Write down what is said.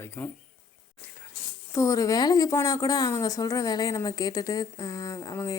இப்போ ஒரு வேலைக்கு போனால் கூட அவங்க சொல்கிற வேலையை நம்ம கேட்டுட்டு அவங்க.